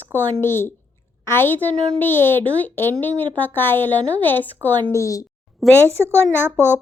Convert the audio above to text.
వేసుకోండి. 5 నుండి 7 ఎండుమిరపకాయలను వేసుకోండి. వేసుకున్న పోపు.